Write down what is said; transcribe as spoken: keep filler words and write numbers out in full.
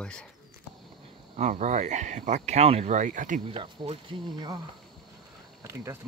All right, if I counted right, I think we got fourteen, y'all. I think that's the